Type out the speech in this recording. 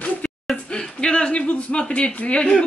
Я даже не буду смотреть, я не буду.